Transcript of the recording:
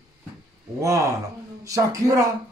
Voilà شاكيرا.